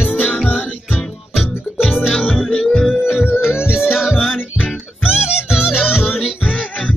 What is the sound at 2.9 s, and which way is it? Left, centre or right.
Music, centre.